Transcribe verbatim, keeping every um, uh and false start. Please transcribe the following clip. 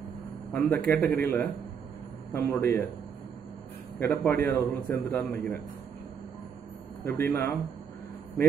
அந்த கேட்டகரியில் நம்மளுடைய எடப்பாடியார் அவர்களும் சேர்ந்துட்டார்னு நினைக்கிறேன். எப்படின்னா,